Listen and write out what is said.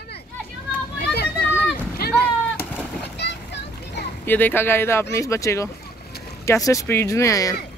ये देखा गाइस आपने इस बच्चे को कैसे स्पीड में आए हैं।